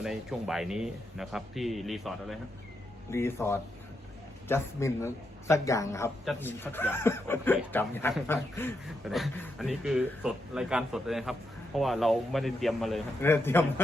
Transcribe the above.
ในช่วงบ่ายนี้นะครับ ที่รีสอร์ทอะไรฮะ รีสอร์ทจัสมินสักอย่างครับ จัดมินสักอย่างโอเค จำยากมาก อันนี้คือสดรายการสดเลยนะครับ เพราะว่าเราไม่ได้เตรียมมาเลยครับ เนี่ยเตรียม